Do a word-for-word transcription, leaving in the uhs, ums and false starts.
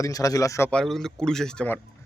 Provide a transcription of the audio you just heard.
দিন ছাড়া ছিল, আর সব পায়রাগুলো কিন্তু কুড়ুশ এসেছে আমার।